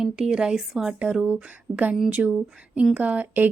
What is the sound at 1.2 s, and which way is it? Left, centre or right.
A woman's voice, right.